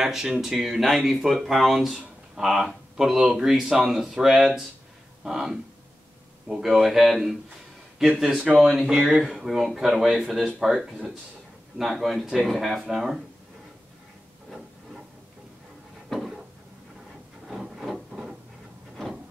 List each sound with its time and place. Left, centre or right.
0.0 s speech: centre
8.3 s speech: centre
8.5 s speech: centre
16.1 s a sound: centre
17.5 s rub: centre